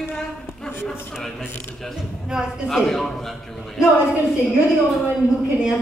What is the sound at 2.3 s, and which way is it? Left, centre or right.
Speech, centre.